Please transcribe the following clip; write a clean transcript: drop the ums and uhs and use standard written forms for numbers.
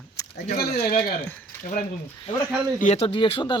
তুমি খালি যাইবা কারে? এবার আমি কমু। এবার খেলা লইছো। ইয়ে তো ডিরেকশন।